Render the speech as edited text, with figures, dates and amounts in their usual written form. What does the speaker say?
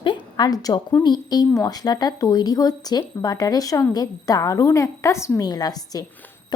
আর যখনই এই মশলাটা তৈরি হচ্ছে বাটারের সঙ্গে দারুণ একটা স্মেল আসছে।